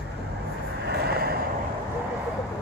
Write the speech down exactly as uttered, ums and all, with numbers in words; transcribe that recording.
(no speech)